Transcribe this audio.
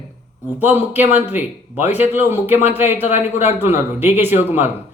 ఉప ముఖ్యమంత్రి, భవిష్యత్తులో ముఖ్యమంత్రి అవుతారని కూడా అంటున్నారు డీకే శివకుమార్.